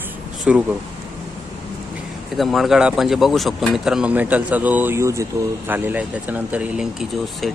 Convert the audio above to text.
सुरू करू. इथं मडगाड आपण जे बघू शकतो मित्रांनो, मेटलचा जो यूज आहे तो झालेला आहे. त्याच्यानंतर एलेंकी जो सेट.